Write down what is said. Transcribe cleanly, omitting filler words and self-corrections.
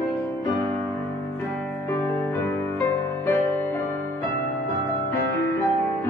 (no speech)